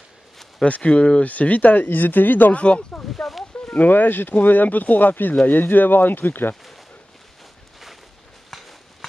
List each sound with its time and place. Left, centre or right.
0.7 s speech: left
1.2 s speech: left
2.5 s speech: left
3.7 s speech: left